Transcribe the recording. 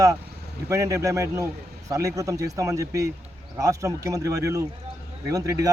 Dependent ఎంప్లాయ్మెంట్ను సరళీకృతం చేస్తామని చెప్పి రాష్ట్ర ముఖ్యమంత్రి వర్యులు రేవంత్ రెడ్డి గారు.